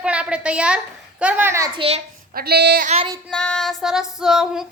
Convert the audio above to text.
પણ આપણે તૈયાર કરવાના છે. એટલે આ રીતના સરસ હું.